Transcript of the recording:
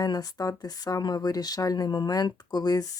Настати саме вирішальний момент, коли.